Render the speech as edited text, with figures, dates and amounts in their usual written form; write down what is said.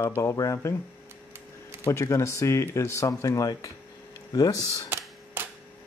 Bulb ramping. What you're going to see is something like this.